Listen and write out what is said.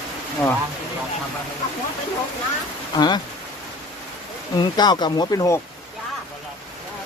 อ๋อ หัวเป็นหกนะ ฮะ9กับหัวเป็นหก จ้า